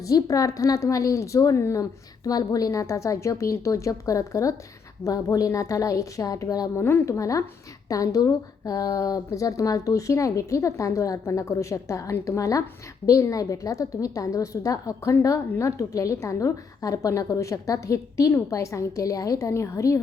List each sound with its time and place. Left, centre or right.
0.0 s a woman's voice: left
6.7 s a woman's voice: left